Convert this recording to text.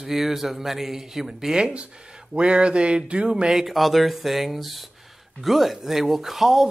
Views of many human beings, where they do make other things good. They will call